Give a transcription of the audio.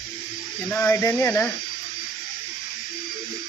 Yan na Arden yan ha.